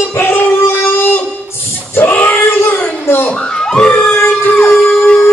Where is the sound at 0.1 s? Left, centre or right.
Left.